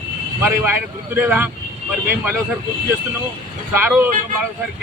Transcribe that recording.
మరి ఆయన గుర్తులేదా? మరి మేము మరోసారి గుర్తు చేస్తున్నాము సారు, నువ్వు మరోసారి.